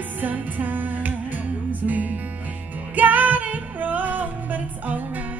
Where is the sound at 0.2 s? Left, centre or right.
Right.